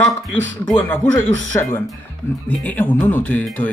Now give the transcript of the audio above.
Tak, już byłem na górze, już zszedłem. No, ty, to